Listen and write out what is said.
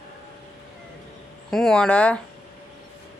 Who want?